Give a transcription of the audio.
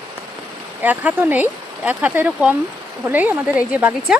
এক হাতও নেই, এক হাতেরও কম হলেই আমাদের এই যে বাগিচা।